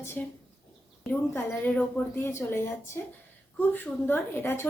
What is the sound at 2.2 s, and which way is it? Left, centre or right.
A woman's voice, left.